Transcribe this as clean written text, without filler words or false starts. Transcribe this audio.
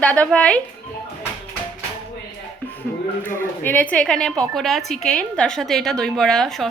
দাদা ভাই এনেছে এখানে পকোড়া, চিকেন, তার সাথে এটা দই বড়া।